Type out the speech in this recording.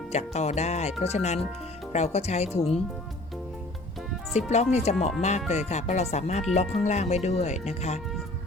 จากตอได้ เพราะฉะนั้นเราก็ใช้ถุง ซิปล็อกเนี่ยจะเหมาะมากเลยค่ะ เพราะเราสามารถล็อกข้างล่างไว้ด้วยนะคะ